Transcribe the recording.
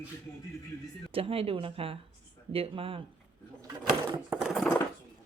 จะให้ดูนะคะ เยอะมาก